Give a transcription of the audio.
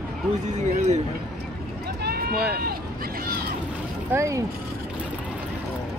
Who was using it earlier? What? Hey.